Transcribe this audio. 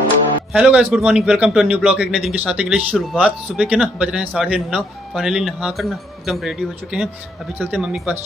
Hello guys, good morning, welcome to new blog. एक नए दिन के साथ एक नई शुरुआत। सुबह के ना बज रहे हैं 9:30। फाइनली नहा कर ना एकदम रेडी हो चुके हैं। अभी चलते हैं मम्मी के पास।